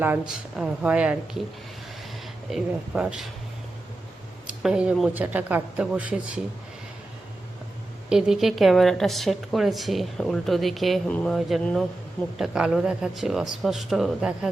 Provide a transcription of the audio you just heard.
Lunch হয় আর কি, এই ব্যাপার। এই যে মোচাটা কাটতে বসেছি, এদিকে ক্যামেরাটা সেট করেছি উল্টো দিকে, ওই জন্য মুখটা কালো দেখাচ্ছে, অস্পষ্ট দেখা।